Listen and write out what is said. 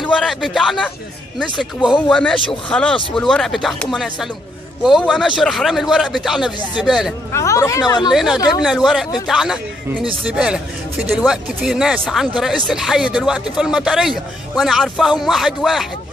الورق بتاعنا مسك وهو ماشي وخلاص، والورق بتاعكم أنا هسلمه، وهو ماشي راح رامي الورق بتاعنا في الزبالة. رحنا ولينا جبنا الورق بتاعنا من الزبالة. في دلوقتي في ناس عند رئيس الحي دلوقتي في المطريه، وأنا عارفاهم واحد واحد.